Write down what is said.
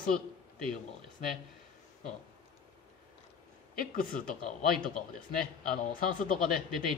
っていうものですね。X とか Y とかをですね、算数とかで出てい